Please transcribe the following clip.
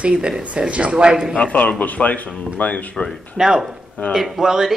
See that it says no Which is the way- I parking here. thought it was facing Main Street. No, well, it